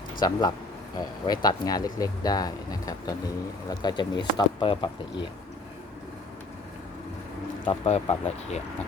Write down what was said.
สำหรับ ไว้ตัดงานเล็กๆได้นะครับตัวนี้แล้วก็จะมี stopper ปรับละเอียด stopper ปรับละเอียดนะ